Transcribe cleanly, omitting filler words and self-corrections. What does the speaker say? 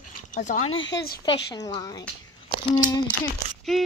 Was on his fishing line.